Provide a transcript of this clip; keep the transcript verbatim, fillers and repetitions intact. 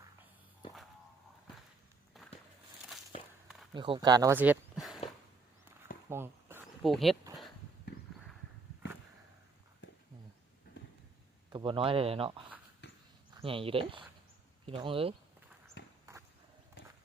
มีโครงการว่าสิเฮ็ด หมองปลูกเห็ด ก็บ่น้อยเลยเนาะ ใหญ่อยู่เด้ พี่น้องเอ้ย